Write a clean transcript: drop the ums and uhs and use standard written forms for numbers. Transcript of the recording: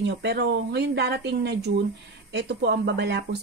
Inyo. Pero ngayon darating na June, ito po ang babala po.